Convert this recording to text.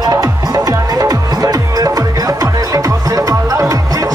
(no speech)